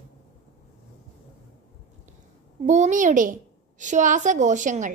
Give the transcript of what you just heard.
ഭൂമിയുടെ ശ്വാസകോശങ്ങൾ.